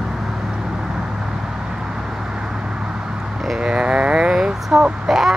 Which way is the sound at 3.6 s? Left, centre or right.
Centre.